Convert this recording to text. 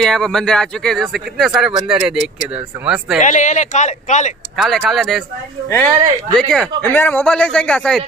यहाँ पर बंदर आ चुके हैं दोस्तों, कितने सारे बंदर है देख के दोस्तों, मस्त है। काले काले काले काले दोस्त देखिए मेरा मोबाइल ले जाएंगे शायद।